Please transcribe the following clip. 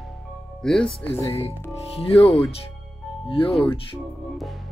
This is a huge, huge.